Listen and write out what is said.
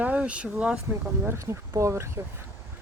Вважаю, що власникам верхніх поверхів.